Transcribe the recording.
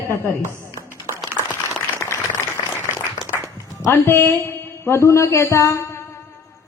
કરીશ. અંતે વધુ ન કહેતા.